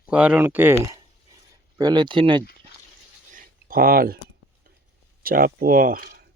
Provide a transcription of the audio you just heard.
કારણ કે પહેલેથી જ ફાલ ચાપવા.